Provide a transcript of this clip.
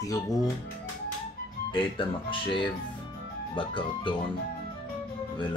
תראו את המחשב בקרטון.